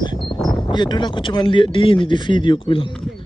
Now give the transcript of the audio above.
Ya dulu aku cuma lihat di ini di video, aku bilang.